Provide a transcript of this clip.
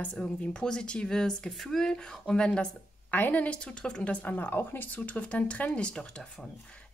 Irgendwie ein positives Gefühl und wenn das eine nicht zutrifft und das andere auch nicht zutrifft, dann trenn dich doch davon.